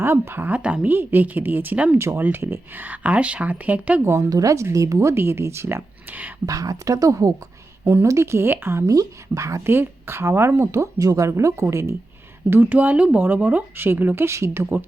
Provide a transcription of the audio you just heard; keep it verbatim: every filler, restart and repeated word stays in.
ভাত আমি রেখে দিয়েছিলাম জল ঢেলে, আর সাথে একটা গন্ধরাজ লেবুও দিয়ে দিয়েছিলাম। ভাতটা তো হোক, অন্যদিকে আমি ভাতের খাওয়ার মতো জোগাড়গুলো করে নিই। দুটো আলু বড় বড়, সেগুলোকে সিদ্ধ করতে।